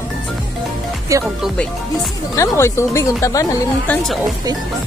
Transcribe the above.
Kaya kog tubig. Namo ko'y tubig unta ba nalimutan sa office.